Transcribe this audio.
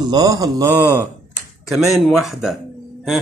الله الله، كمان واحدة. ها.